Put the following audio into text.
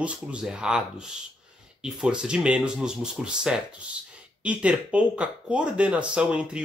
Músculos errados e força de menos nos músculos certos. E ter pouca coordenação entre